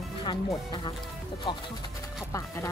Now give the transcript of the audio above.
ทานหมดนะคะ จะกรอกเข้าปากก็ได้